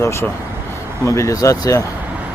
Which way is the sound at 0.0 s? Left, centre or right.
Left.